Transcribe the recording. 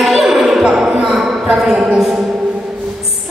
Ile pani ma prawnuków?